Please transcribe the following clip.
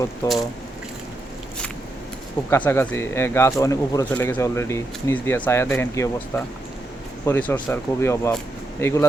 তো খুব কাছাকাছি, গাছ অনেক উপরে চলে গেছে অলরেডি। নিচ দিয়ে ছায়া দেখেন কি অবস্থা, পরিচর্যার খুবই অভাব। এগুলা।